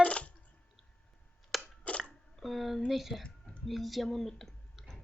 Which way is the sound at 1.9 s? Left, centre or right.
Left.